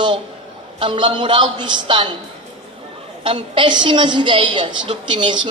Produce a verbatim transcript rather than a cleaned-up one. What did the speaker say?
Amb la moral distant, amb pèssimes idees d'optimisme.